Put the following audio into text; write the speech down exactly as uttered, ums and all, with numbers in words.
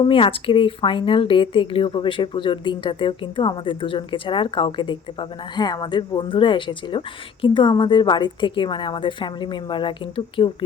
তুমি আজকের এই ফাইনাল ডেতে গৃহপ্রবেশের পুজোর দিনটাতেও কিন্তু আমাদের দুজনকে ছাড়া আর কাউকে দেখতে পাবে না। হ্যাঁ, আমাদের বন্ধুরা এসেছিল, কিন্তু আমাদের বাড়ির থেকে মানে আমাদের ফ্যামিলি মেম্বাররা কিন্তু কেউ।